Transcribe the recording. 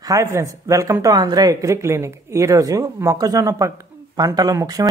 Hi friends, welcome to Andhra Agri Clinic. ఈరోజు మొక్కజొన్న పంటలో ముఖ్యమైన